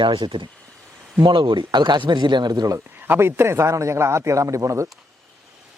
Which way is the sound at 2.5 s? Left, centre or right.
Right.